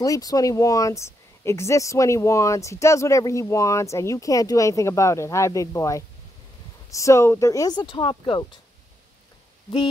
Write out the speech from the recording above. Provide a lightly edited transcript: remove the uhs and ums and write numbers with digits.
Sleeps when he wants, exists when he wants, he does whatever he wants, and you can't do anything about it. Hi, big boy. So there is a top goat.